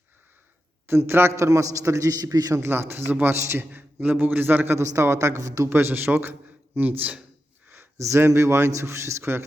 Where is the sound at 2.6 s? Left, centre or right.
Right.